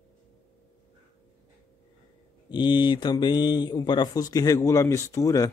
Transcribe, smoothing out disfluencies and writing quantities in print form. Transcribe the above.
E também o parafuso que regula a mistura.